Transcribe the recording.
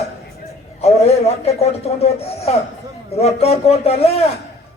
ಅವರೇ ರೊಕ್ಕ ಕೊಟ್ಟು ತಗೊಂಡು ಹೋಗ್ತಾರ, ರೊಕ್ಕ ಕೊಟ್ಟಲ್ಲ.